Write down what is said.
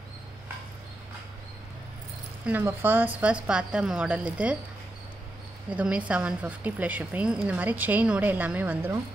நம்ம ஃபர்ஸ்ட் பார்த்த மாடல் இது. இதுவுமே 750 ப்ளஸ் ஷிப்பிங். இந்த மாதிரி செயினோட எல்லாமே வந்துடும்.